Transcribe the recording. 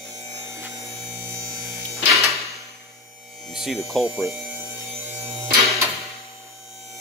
You see the culprit.